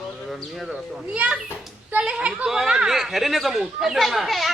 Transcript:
নিয়ে যাওয়া তো। নিয়া তাহলে হে আমি তো কব না। হেরে নিয়ে যাবো। হে যাইবো কে?